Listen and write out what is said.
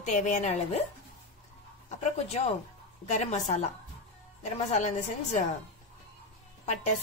தேவையான அளவு. அப்புறம் கொஞ்சம் கரம் மசாலா. கரம் மசாலா இந்த சென்ஸ் பட்டை.